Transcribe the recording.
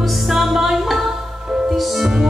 Stand by my.